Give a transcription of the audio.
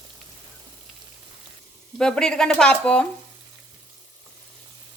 இப்போ எப்படி இருக்குன்னு பார்ப்போம்.